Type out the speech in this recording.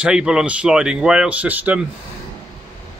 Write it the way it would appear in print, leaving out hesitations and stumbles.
Table on sliding rail system.